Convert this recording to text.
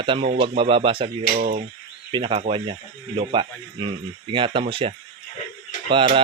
Ingatan mo huwag mababasag yung pinakakuha niya, lupa. Ingatan mo siya. Para